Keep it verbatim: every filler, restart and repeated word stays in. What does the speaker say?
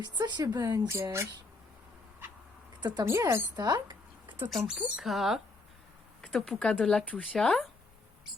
Co się będziesz? Kto tam jest, tak? Kto tam puka? Kto puka do Laczusia?